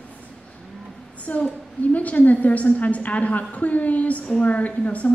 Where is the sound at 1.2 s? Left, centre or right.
Left.